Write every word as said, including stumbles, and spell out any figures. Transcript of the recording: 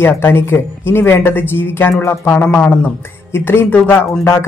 തനിക്ക് ഇനി വേണ്ടത് ജീവിക്കാനുള്ള പണമാണെന്നും ഇത്രയും തുക ഉണ്ടാക്കാൻ.